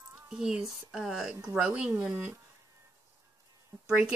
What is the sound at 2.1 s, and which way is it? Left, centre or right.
Speech, right.